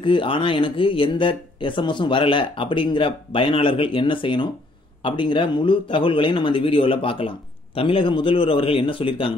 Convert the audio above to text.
ஆனால் எனக்கு எந்த எஸ்எம்எஸும் வரலை அப்படிங்கிற பயனாளர்கள் என்ன செய்யணும் அப்படிங்கிற முழு தகவல்களையும் நம்ம இந்த வீடியோவில் பார்க்கலாம். தமிழக முதல்வர் அவர்கள் என்ன சொல்லியிருக்காங்க?